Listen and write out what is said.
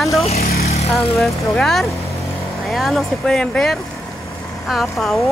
A nuestro hogar. Allá no se pueden ver a Paola.